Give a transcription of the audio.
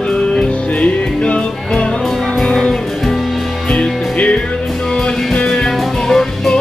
The sake of fun, you can hear the noise of that 44.